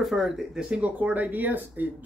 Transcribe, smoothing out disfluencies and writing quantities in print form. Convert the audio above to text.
Prefer the single chord ideas.